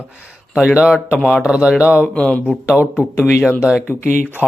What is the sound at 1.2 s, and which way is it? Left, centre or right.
Speech, centre.